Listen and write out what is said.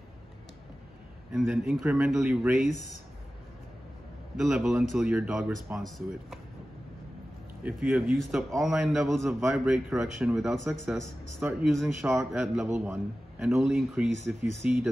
And then incrementally raise the level until your dog responds to it. If you have used up all 9 levels of vibrate correction without success, start using shock at level 1 and only increase if you see that